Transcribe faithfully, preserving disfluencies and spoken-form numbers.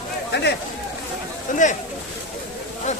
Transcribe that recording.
ತಂದೆ ತಂದೆ.